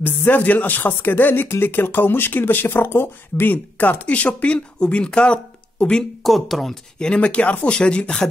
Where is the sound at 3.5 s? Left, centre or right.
Left.